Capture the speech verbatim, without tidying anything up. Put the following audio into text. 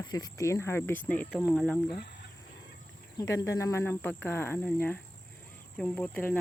fifteen, harvest na ito, mga langga. Ang ganda naman ng pagka ano niya, yung butil na.